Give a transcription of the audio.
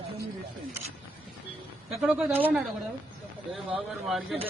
ఎక్కడొకరు దవ్వన్నాడు ఒకడు.